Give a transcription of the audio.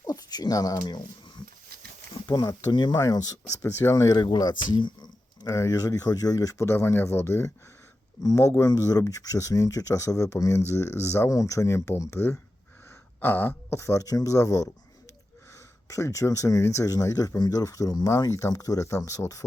Odcina nam ją. Ponadto, nie mając specjalnej regulacji, jeżeli chodzi o ilość podawania wody, mogłem zrobić przesunięcie czasowe pomiędzy załączeniem pompy a otwarciem zaworu. Przeliczyłem sobie mniej więcej, że na ilość pomidorów, którą mam i tam, które tam są.